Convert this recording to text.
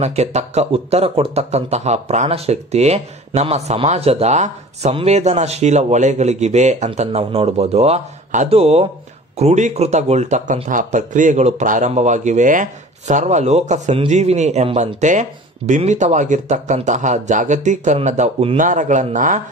ತಕ್ಕ ಉತ್ತರ ಕೊಡ್ತಕ್ಕಂತಹ ಪ್ರಾಣಶಕ್ತಿ ನಮ್ಮ ಸಮಾಜದ ಸಂವೇದನಾಶೀಲ ವಲಯಗಳಿಗಿವೆ ಅಂತ ನಾವು ನೋಡ್ಬೋದು. ಅದು ಕ್ರೋಢೀಕೃತಗೊಳ್ತಕ್ಕಂತಹ ಪ್ರಕ್ರಿಯೆಗಳು ಪ್ರಾರಂಭವಾಗಿವೆ. ಸರ್ವಲೋಕ ಸಂಜೀವಿನಿ ಎಂಬಂತೆ ಬಿಂಬಿತವಾಗಿರ್ತಕ್ಕಂತಹ ಜಾಗತೀಕರಣದ ಹುನ್ನಾರಗಳನ್ನು.